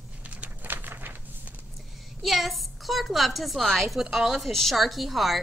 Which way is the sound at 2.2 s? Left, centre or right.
Centre.